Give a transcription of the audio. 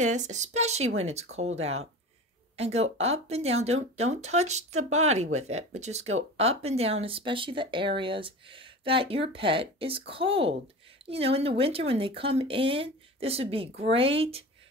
This, especially when it's cold out, and go up and down. Don't touch the body with it, but just go up and down, especially the areas that your pet is cold. You know, in the winter when they come in, this would be great.